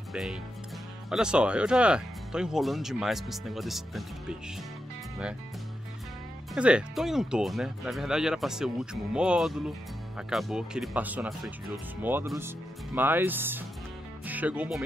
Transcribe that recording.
Bem. Olha só, eu já tô enrolando demais com esse negócio desse tanque de peixe, né? Quer dizer, tô e não tô, né? Na verdade era para ser o último módulo, acabou que ele passou na frente de outros módulos, mas chegou o momento.